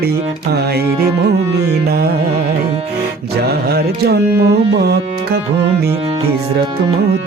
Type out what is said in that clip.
আয় রে মমিনাই, যার জন্ম মক্কা ভূমি হিজরত।